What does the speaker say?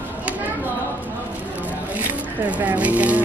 They're very good.